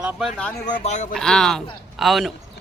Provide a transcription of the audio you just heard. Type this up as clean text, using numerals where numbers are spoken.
అబ్బాయి నాని కూడా బాగా అవును.